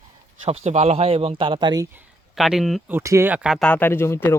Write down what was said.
সবচেয়ে ভালো হয় এবং তাড়াতাড়ি কাটিং উঠিয়ে তাড়াতাড়ি জমিতে।